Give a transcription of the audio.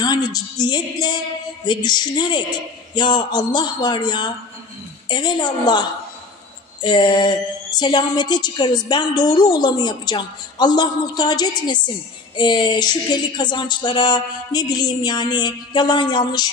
Yani ciddiyetle ve düşünerek, ya Allah var ya, evvel Allah, selamete çıkarız, ben doğru olanı yapacağım, Allah muhtaç etmesin şüpheli kazançlara, ne bileyim yani yalan yanlış.